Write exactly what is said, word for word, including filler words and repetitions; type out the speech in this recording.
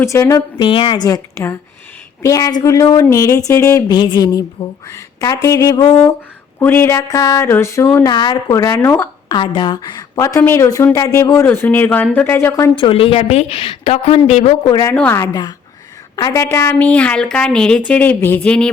কুচানো পেঁয়াজ একটা। পেঁয়াজগুলো নেড়ে চেড়ে ভেজে নেব। তাতে দেব কুড়ে রাখা রসুন আর কোরানো আদা। প্রথমে রসুনটা দেব, রসুনের গন্ধটা যখন চলে যাবে তখন দেব কোরানো আদা। আদাটা আমি হালকা নেড়ে চেড়ে ভেজে নেব।